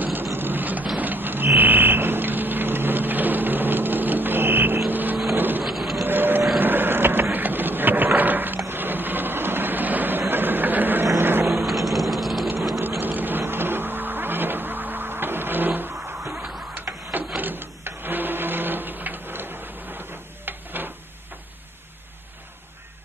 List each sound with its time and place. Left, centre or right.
0.0 s vehicle: right
0.9 s fire alarm: right
4.8 s vehicle: right
5.6 s vehicle: centre
6.0 s vehicle: right
7.3 s a sound: right
11.1 s vehicle: right
11.4 s a sound: centre
13.0 s vehicle: right
16.7 s printer: right